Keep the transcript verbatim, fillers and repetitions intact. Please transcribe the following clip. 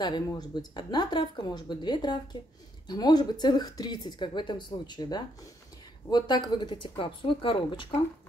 Может быть одна травка, может быть две травки, а может быть целых тридцать, как в этом случае, да. Вот так выглядят эти капсулы, коробочка.